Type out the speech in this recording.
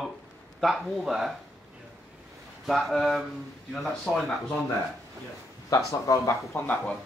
That wall there, that you know that sign that was on there? Yeah. That's not going back up on that one.